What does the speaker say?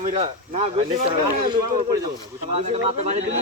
না।